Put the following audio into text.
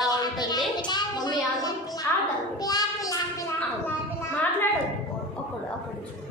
ఉంటుంది. మమ్మీ ఆగు, ఆగు, ఆగు. మాట్లాడొద్దు. ఒకడు ఒకడు.